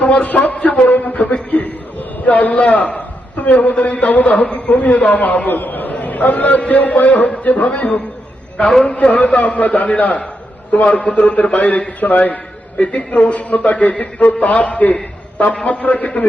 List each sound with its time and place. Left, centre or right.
0.0 s a man's voice: left